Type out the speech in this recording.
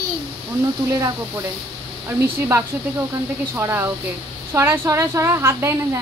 অন্য তুলে রাখ ওপরে। আর মিষ্টির বাক্স থেকে ওখান থেকে সরা ওকে, সরা সরা সরা, হাত দেয় না।